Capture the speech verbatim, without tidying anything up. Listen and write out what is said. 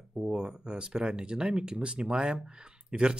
о спиральной динамике, мы снимаем вертикально.